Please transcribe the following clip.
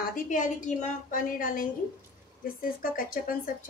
आधी प्याली कीमा पानी डालेंगे, जिससे इसका कच्चापन सब।